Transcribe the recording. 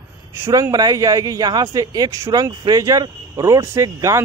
सुरंग बनाई जाएगी। यहाँ से एक सुरंग फ्रेजर रोड से गांधी।